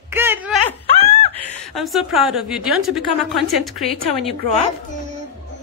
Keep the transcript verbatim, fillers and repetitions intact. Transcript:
Good. I'm so proud of you. Do you want to become a content creator when you grow up?